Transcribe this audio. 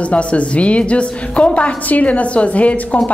Os nossos vídeos, compartilha nas suas redes, compartilha.